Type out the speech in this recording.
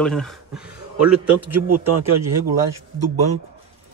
Né? Olha o tanto de botão aqui, ó, de regulagem do banco.